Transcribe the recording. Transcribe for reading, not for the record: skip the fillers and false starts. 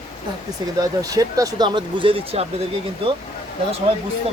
থাকতেছে কিন্তু। আচ্ছা, শেডটা শুধু আমরা বুঝিয়ে দিচ্ছি আপনাদেরকে কিন্তু, যাতে সবাই বুঝতে।